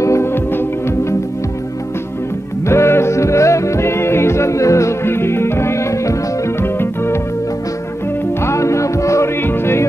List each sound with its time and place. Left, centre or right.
0.0 s music: left
2.7 s music: left
8.5 s music: left